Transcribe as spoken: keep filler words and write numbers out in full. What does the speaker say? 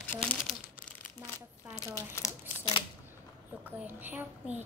Don't have mother, father help, so you can help me.